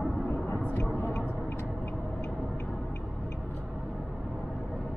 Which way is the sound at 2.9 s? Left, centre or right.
Left.